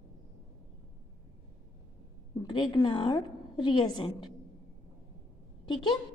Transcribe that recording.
Grignard reagent, ठीक है।